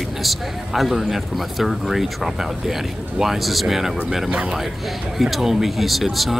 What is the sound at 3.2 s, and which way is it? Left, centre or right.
Speech, centre.